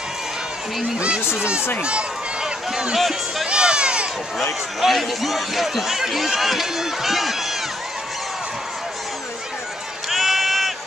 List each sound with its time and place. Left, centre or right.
0.9 s speech: right
3.0 s speech: centre
3.4 s a sound: right
4.7 s speech: centre
10.0 s run: centre